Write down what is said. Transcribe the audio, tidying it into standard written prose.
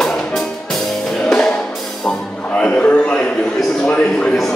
Yeah. All right, let me remind you, this is 180 minutes.